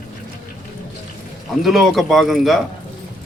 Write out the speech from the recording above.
అందులో ఒక భాగంగా.